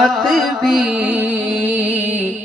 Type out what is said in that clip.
भी।